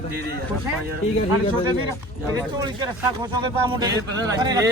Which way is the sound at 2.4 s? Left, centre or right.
Centre.